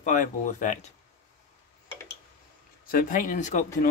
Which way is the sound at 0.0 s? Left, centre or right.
Left.